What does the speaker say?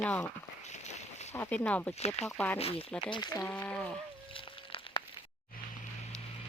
น้อง พาพี่น้องไปเก็บผักหวานอีกแล้วเด้อจ้า